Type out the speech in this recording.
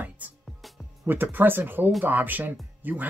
With the press and hold option, you